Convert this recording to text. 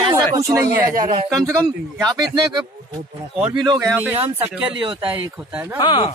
ऐसा कुछ नहीं है, कम से कम यहाँ पे इतने और भी लोग हैं। नियम सबके लिए होता है, एक होता है ना। हाँ।